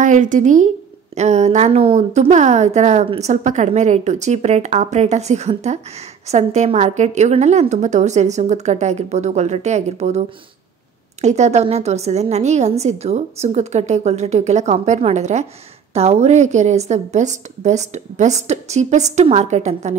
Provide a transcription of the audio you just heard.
ಹೇಳ್ತೀನಿ, ನಾನು ತುಂಬ ಈ ಥರ ಸ್ವಲ್ಪ ಕಡಿಮೆ rate, cheap rate, app ರೇಟಲ್ಲಿ ಸಿಗುವಂಥ ಸಂತೆ, ಮಾರ್ಕೆಟ್ ಇವುಗಳನ್ನೆಲ್ಲ ನಾನು ತುಂಬ ತೋರಿಸಿದ್ದೀನಿ. ಸುಂಕದಕಟ್ಟೆ ಆಗಿರ್ಬೋದು, ಗೊಲ್ಲರಹಟ್ಟಿ ಆಗಿರ್ಬೋದು, ಈ ಥರದವನ್ನೇ ತೋರಿಸಿದ್ದೀನಿ. ನನಗೆ ಅನಿಸಿದ್ದು ಸುಂಕದಕಟ್ಟೆ, ಗೊಲ್ಲರಹಟ್ಟಿ ಇವಕ್ಕೆಲ್ಲ ಕಂಪೇರ್ ಮಾಡಿದ್ರೆ Tavarekere is the best best best cheapest market ಅಂತಲೇ.